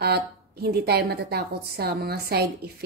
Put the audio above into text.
At hindi tayo matatakot sa mga side effects.